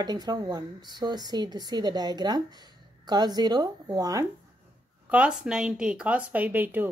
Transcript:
Starting from 1. So see the diagram. Cos 0, 1, cos 90, cos pi by 2.